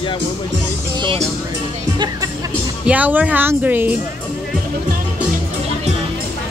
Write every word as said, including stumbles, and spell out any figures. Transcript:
Yeah, when we gonna eat the soy? I'm ready. Yeah, we're hungry.